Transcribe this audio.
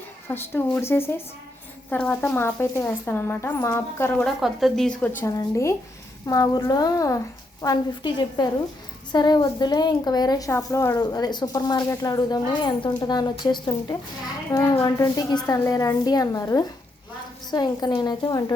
First ఊడ్చేసి తర్వాత MOP అయితే వేస్తాను అనమాట. మాప్ కర్ర కూడా కొత్తది తీసుకొచ్చానండి. మా ఊర్లో 150 చెప్పారు. సరే వద్దులే ఇంకా వేరే షాప్లో అదే సూపర్ మార్కెట్లో అడుగుదాము ఎంత ఉంటుందా అని వచ్చేస్తుంటే 120కి ఇస్తానులే రండి అన్నారు. సో ఇంకా నేనైతే 120.